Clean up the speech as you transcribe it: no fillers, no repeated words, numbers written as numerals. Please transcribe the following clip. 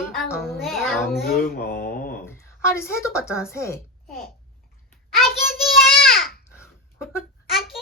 엉. 엉금, 어. 하리 새도 봤잖아, 새. 아기야. 아기.